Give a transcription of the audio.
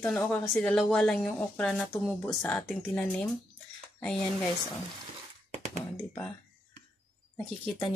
Ito na okra kasi dalawa lang yung okra na tumubo sa ating tinanim. Ayan guys, oh. Oh, di ba? Nakikita niyo.